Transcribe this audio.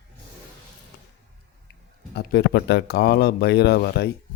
அப்பேற்பட்ட கால பைரவரை.